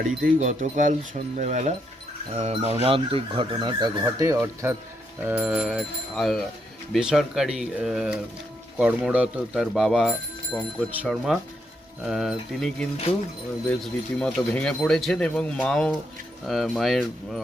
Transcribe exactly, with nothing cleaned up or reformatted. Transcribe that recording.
বাড়িতেই গতকাল সন্ধ্যাবেলা আহ, মর্মান্তিক ঘটনাটা ঘটে। অর্থাৎ আহ, আ- বেসরকারি আহ, কর্মরত তার বাবা পঙ্কজ শর্মা, আহ, তিনি কিন্তু বেশ রীতিমতো ভেঙে পড়েছেন এবং মাও আহ, মায়ের।